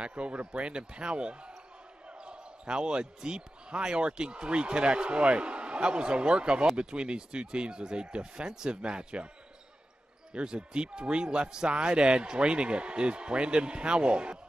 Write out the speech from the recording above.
Back over to Brandon Powell. Powell, a deep, high arcing three connects. Boy, that was a work of art between these two teams. Was a defensive matchup. Here's a deep three left side, and draining it is Brandon Powell.